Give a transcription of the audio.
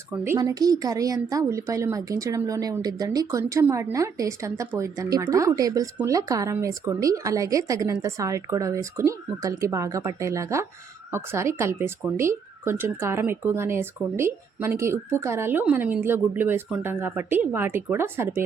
మనకి ఈ కర్రీ అంతా ఉల్లిపాయలు మగ్గించడంలోనే ఉండిద్దండి. కొంచెం మాడిన టేస్ట్ అంతా పోయిద్ది అనమాట. ఇప్పుడు 2 టేబుల్ స్పూన్ల కారం వేసుకోండి. అలాగే తగినంత సాల్ట్ కూడా వేసుకుని ముక్కలకి బాగా పట్టేలాగా ఒకసారి కలిపేసుకోండి. కొంచెం కారం ఎక్కువగానే వేసుకోండి. మనకి ఉప్పు కారాలు మనం ఇందులో గుడ్లు వేసుకుంటాం కాబట్టి వాటికి కూడా సరిపోయే.